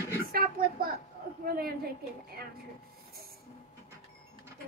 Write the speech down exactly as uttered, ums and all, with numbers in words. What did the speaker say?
Stop with uh, romantic and after.